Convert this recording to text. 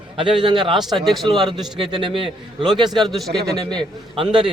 అదేవిధంగా రాష్ట్ర అధ్యక్షుల వారి దృష్టికి అయితేనేమి, లోకేష్ గారి దృష్టికి అయితేనేమి, అందరి.